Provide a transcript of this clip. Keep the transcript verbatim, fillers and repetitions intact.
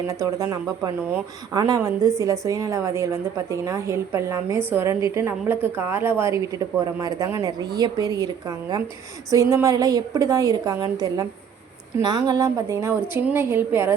எண்ணத்தோடு தான் நம்ம பண்ணுவோம். ஆனால் வந்து சில சுயநலவாதிகள் வந்து பார்த்திங்கன்னா ஹெல்ப் எல்லாமே சுரண்டிட்டு நம்மளுக்கு காலை வாரி விட்டுட்டு போகிற மாதிரி தாங்க நிறைய பேர் இருக்காங்க. ஸோ இந்த மாதிரிலாம் எப்படி தான் இருக்காங்கன்னு தெரில. நாங்கள்லாம் பார்த்திங்கன்னா ஒரு சின்ன ஹெல்ப் யாராவது.